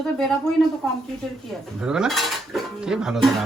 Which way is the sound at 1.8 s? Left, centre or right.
Centre.